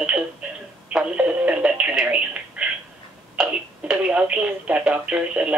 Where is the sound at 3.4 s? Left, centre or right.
Centre.